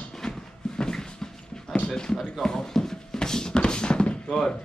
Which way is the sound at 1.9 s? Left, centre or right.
Centre.